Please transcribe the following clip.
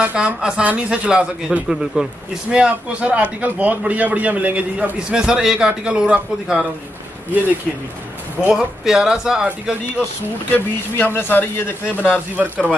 काम आसानी से चला सकें। बिल्कुल बिल्कुल। इसमें आपको सर आर्टिकल बहुत बढ़िया बढ़िया मिलेंगे जी। अब इसमें सर एक आर्टिकल और आपको दिखा रहा हूँ जी, ये देखिए जी, बहुत प्यारा सा आर्टिकल जी। और सूट के बीच भी हमने सारी ये देखते हैं बनारसी वर्क करवाया।